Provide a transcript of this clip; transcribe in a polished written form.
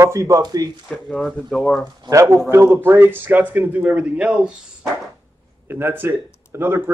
Buffy, Buffy. Go at the door. That will fill the break. Scott's going to do everything else. And that's it. Another great.